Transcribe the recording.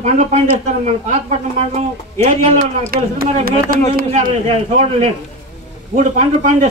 పంటలు పండిస్తారు మన పాతపట్నం మండలం ఏరియాలో నాకు తెలుసు, మరి మిగతా చూడలేదు. 3 పంటలు పండిస్తారు.